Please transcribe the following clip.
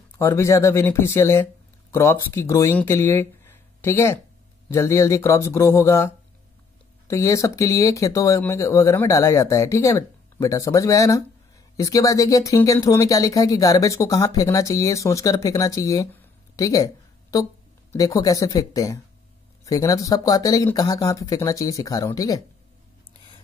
और भी ज़्यादा बेनिफिशियल है क्रॉप्स की ग्रोइंग के लिए, ठीक है, जल्दी जल्दी क्रॉप्स ग्रो होगा, तो ये सब के लिए खेतों वगैरह में डाला जाता है, ठीक है बेटा, समझ में आया ना। इसके बाद देखिए think and throw में क्या लिखा है कि गार्बेज को कहाँ फेंकना चाहिए, सोचकर फेंकना चाहिए, ठीक है। तो देखो कैसे फेंकते हैं, फेंकना तो सबको आता है लेकिन कहाँ कहाँ पे फेंकना चाहिए सिखा रहा हूँ, ठीक है।